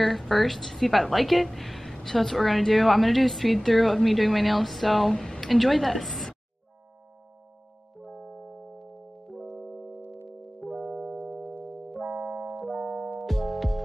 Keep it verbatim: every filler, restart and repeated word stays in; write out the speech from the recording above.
First to see if I like it. So that's what we're gonna do. I'm gonna do a speed through of me doing my nails, so enjoy this.